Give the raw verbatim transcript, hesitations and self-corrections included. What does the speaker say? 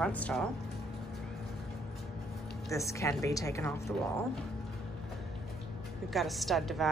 Front stall. This can be taken off the wall. We've got a stud divider.